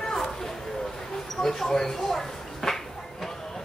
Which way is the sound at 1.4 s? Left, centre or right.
Centre.